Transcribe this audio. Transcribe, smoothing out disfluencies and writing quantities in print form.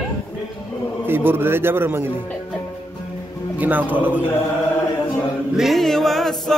Kii Bordeaux de jabaram a ngi nii, ginnaaw toolam a ngi nii. Lii.